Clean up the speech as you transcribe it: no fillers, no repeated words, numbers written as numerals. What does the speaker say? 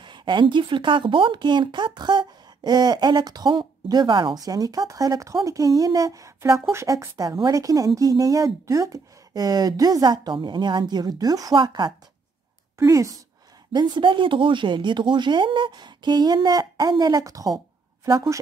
عندي في الكربون كاين 4 électrons de valence، يعني 4 électrons اللي كاينين في la couche externe، ولكن عندي هنايا deux atomes، يعني غندير 2 fois 4 plus. بالنسبة l'hydrogène، l'hydrogène كاين un électron في la couche.